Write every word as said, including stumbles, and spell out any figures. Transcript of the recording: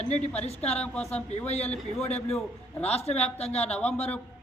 అన్నిటి పరిష్కారం కోసం పీవైఎల్, పీఓడబ్ల్యూ రాష్ట్ర వ్యాప్తంగా నవంబరు.